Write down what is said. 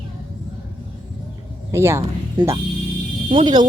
ஐயா இந்தா மூடியில்.